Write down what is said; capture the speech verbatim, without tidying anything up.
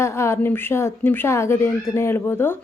ಆರು ನಿಮಿಷ ಹತ್ತು ನಿಮಿಷ ಆಗದೆ ಅಂತಲೇ ಹೇಳ್ಬೋದು.